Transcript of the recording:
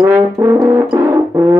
(no speech)